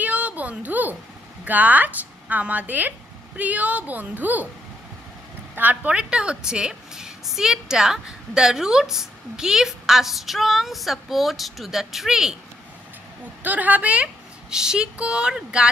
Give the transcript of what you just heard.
প্রিয় বন্ধু, গাছ আমাদের প্রিয় বন্ধু। তারপরেরটা হচ্ছে সিয়েরটা, the roots give a strong support to the tree. উত্তর হবে শিকড়।